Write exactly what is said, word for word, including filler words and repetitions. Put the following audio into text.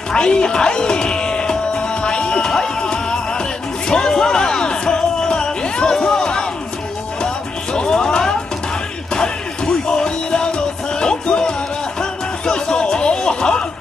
はいはいはいはい。ソラソラソラソラ。